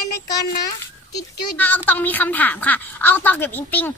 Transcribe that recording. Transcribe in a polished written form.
ด้วยกันนะจุดๆอองตองมีคำถามค่ะ อองตองกับอิงติง